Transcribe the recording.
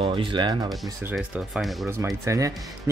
źle, nawet myślę, że jest to fajne urozmaicenie.